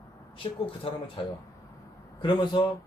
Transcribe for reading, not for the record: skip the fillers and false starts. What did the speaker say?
씻고 그 사람은 자요. 그러면서.